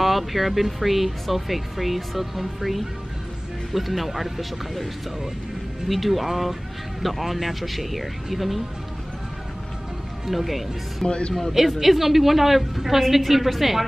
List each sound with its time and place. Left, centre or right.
0.0 s speech: centre
5.9 s speech: centre
10.2 s speech: centre
11.1 s speech: left
11.5 s a woman's voice: centre